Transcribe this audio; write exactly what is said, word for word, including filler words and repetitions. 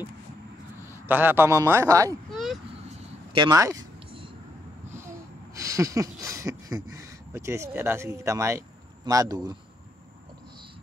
Tá pra mamãe, vai. Quer mais? Vou tirar esse pedaço aqui que tá mais maduro.